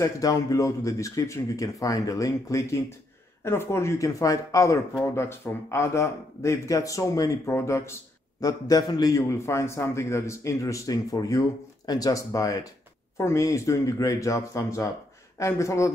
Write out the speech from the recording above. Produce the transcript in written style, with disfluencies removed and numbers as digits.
Check down below to the description, you can find a link, click it. And of course you can find other products from Adda. They've got so many products that definitely you will find something that is interesting for you and just buy it. For me, it's doing a great job, thumbs up. And with all that